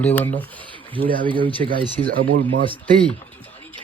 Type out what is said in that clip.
જોડે આવી ગયું છે ગાઈસીસ અમૂલ મસ્તી.